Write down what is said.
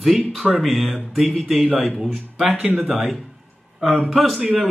The premier DVD labels back in the day. Personally, they